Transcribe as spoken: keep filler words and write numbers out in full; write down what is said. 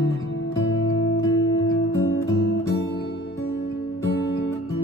(no speech)